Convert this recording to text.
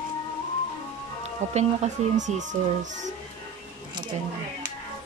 Open mo kasi yung scissors. Open mo.